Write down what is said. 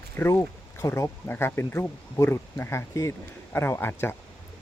รูปเคารพนะคะเป็นรูปบุรุษนะคะที่เราอาจจะ